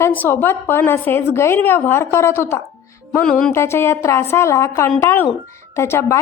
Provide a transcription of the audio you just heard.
सोबत पण असेच गैरव्यवहार करत होता. म्हणून त्याच्या या त्रासाला कंटाळून त्याच्या.